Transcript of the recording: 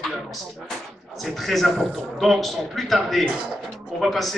C'est très important. Donc, sans plus tarder, on va passer.